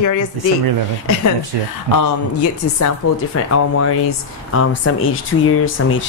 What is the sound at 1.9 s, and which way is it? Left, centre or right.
Speech, left.